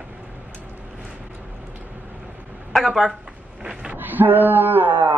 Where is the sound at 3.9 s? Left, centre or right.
Right.